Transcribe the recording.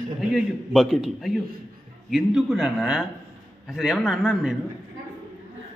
అయ్యో అయ్యో బకెట్లు. అయ్యో ఎందుకు నాన్న, అసలు ఏమన్నా అన్నాను నేను?